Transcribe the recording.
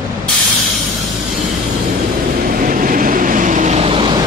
(no speech)